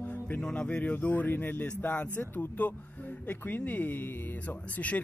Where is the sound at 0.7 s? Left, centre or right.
Left.